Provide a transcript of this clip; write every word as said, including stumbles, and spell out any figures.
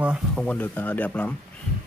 không còn được đẹp lắm.